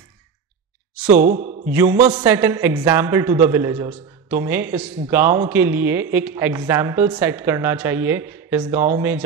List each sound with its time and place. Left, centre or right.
1.2 s a man's voice: right
1.7 s speech: centre